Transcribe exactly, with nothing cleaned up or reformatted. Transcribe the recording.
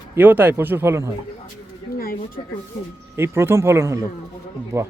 এও তাই প্রচুর ফলন হয়। না, এবছর প্রথম। এই প্রথম ফলন হলো, বাহ।